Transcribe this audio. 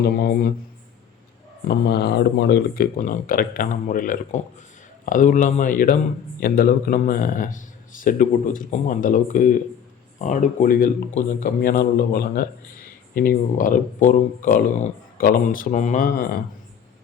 கொஞ்சமாகவும் நம்ம ஆடு மாடுகளுக்கு கொஞ்சம் கரெக்டான முறையில் இருக்கும். அதுவும் இல்லாமல் இடம் எந்த அளவுக்கு நம்ம செட்டு போட்டு வச்சுருக்கோமோ அந்த அளவுக்கு ஆடு கோழிகள் கொஞ்சம் கம்மியான அளவில் வளங்க. இனி வரப்போகிற காலம்னு சொன்னோம்னா.